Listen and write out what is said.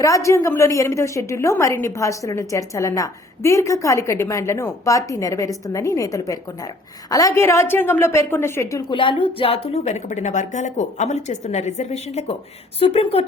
రాజ్యాంగంలోని 8వ షెడ్యూల్లో మరిన్ని భాషలను చేర్చాలన్న దీర్ఘకాలిక డిమాండ్లను పార్టీ నెరవేరుస్తుందని నేతలు పేర్కొన్నారు. అలాగే రాజ్యాంగంలో పేర్కొన్న షెడ్యూల్ కులాలు, జాతులు, వెనుకబడిన వర్గాలకు అమలు చేస్తున్న రిజర్వేషన్లకు సుప్రీంకోర్టు.